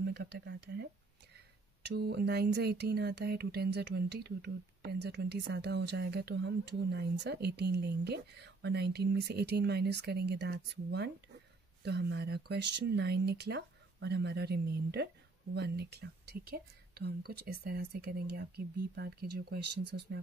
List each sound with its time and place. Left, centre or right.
0.0 s speech: right
1.8 s speech: right